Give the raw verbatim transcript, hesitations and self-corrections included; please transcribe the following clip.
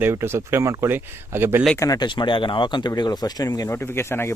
ದಯವಿಟ್ಟು ಸಬ್ಸ್ಕ್ರೈಬ್ ಮಾಡ್ಕೊಳ್ಳಿ. ಹಾಗೆ ಬೆಲ್ಲೈಕನ್ನ ಟಚ್ ಮಾಡಿ. ಆಗ ನಾವು ಹಾಕೋಂಥ ವಿಡಿಯೋಗಳು ಫಸ್ಟು ನಿಮಗೆ ನೋಟಿಫಿಕೇಶನ್ ಆಗಿ.